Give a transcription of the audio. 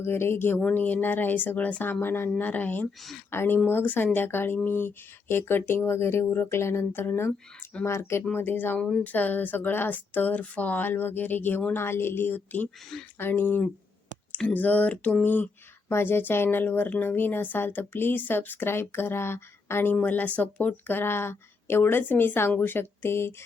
वगैरे घेऊन येणार आहे, सगळं सामान आणणार आहे. आणि मग संध्याकाळी मी हे कटिंग वगैरे उरकल्यानंतरनं मार्केटमध्ये जाऊन सगळं अस्तर, फॉल वगैरे घेऊन आलेली होती. आणि जर तुम्ही माझ्या चॅनलवर नवीन असाल तर प्लीज सबस्क्राईब करा आणि मला सपोर्ट करा, एवढंच मी सांगू शकते.